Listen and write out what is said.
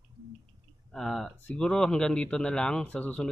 Siguro hanggang dito na lang. Sa susunod.